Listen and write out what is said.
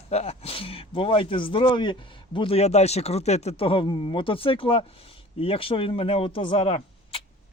Бувайте здорові, буду я далі крутити того мотоцикла. І якщо він мене ото зараз.